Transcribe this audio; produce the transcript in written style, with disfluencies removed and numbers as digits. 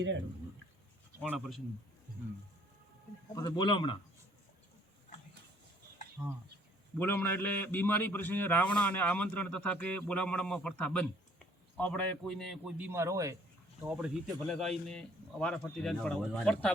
ઓણા પ્રસંગ. પછી બોલામણા. બોલામણા એટલે બીમારી પ્રસંગે રાવણા અને આમંત્રણ તથા કે બોલામણામાં પ્રથા બંધ. આપણે કોઈને કોઈ બીમાર હોય તો આપણે રીતે ભલે ગાઈને વારા ફરતી જાય, પણ પ્રથા.